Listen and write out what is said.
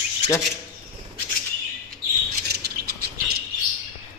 Gel.